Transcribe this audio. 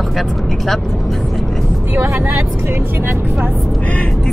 Auch ganz gut geklappt. Die Johanna hat's Krönchen angefasst. Die